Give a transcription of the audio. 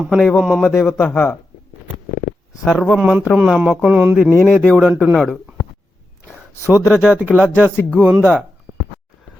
బ్రాహ్మణైవ మమ దేవత. సర్వం మంత్రం నా ముఖంలో ఉంది, నేనే దేవుడు అంటున్నాడు. శూద్రజాతికి లజ్జా సిగ్గు ఉందా?